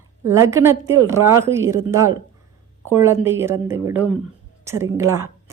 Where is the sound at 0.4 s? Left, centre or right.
Centre.